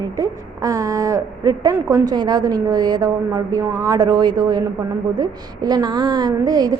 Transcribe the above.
Return கொஞ்சம் ஏதாவது நீங்கள் ஏதோ மறுபடியும் ஆர்டரோ ஏதோ ஒன்று பண்ணும்போது, இல்லை நான் வந்து இது.